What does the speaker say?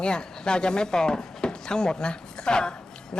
เนี่ยเราจะไม่ปอกทั้งหมดนะ ค่ะ